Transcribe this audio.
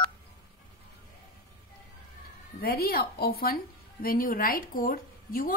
Very often when you write code, you